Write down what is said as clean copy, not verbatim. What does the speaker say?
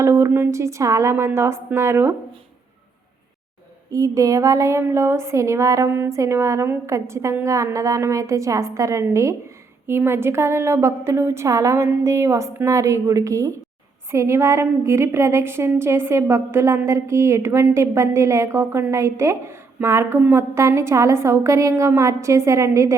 ఊరు నుంచి చాలామంది వస్తున్నారు. ఈ దేవాలయంలో శనివారం శనివారం ఖచ్చితంగా అన్నదానం అయితే చేస్తారండి. ఈ మధ్యకాలంలో భక్తులు చాలామంది వస్తున్నారు ఈ గుడికి. శనివారం గిరి ప్రదక్షిణ చేసే భక్తులందరికీ ఎటువంటి ఇబ్బంది లేకోకుండా అయితే మార్గం మొత్తాన్ని చాలా సౌకర్యంగా మార్చేశారండి.